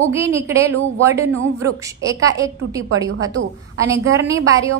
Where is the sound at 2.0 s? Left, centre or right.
Centre.